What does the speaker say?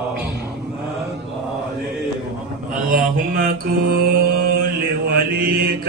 اللهم كن لوليك.